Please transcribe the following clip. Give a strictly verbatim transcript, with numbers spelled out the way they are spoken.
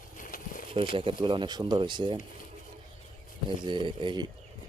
সরিষা ক্ষেতগুলো অনেক সুন্দর হয়েছে। এই যে এই।